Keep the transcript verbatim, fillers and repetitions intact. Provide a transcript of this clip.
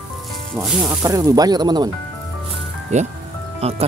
Nah, ini akarnya lebih banyak teman-teman. Ya, akar.